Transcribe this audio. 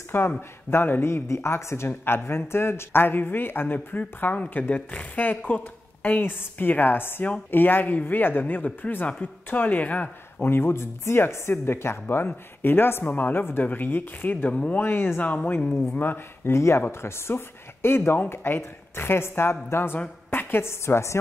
Comme dans le livre The Oxygen Advantage, arriver à ne plus prendre que de très courtes inspirations et arriver à devenir de plus en plus tolérant au niveau du dioxyde de carbone. Et là, à ce moment-là, vous devriez créer de moins en moins de mouvements liés à votre souffle et donc être très stable dans un paquet de situations.